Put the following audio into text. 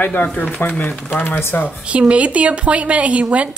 Eye doctor appointment by myself. He made the appointment, he went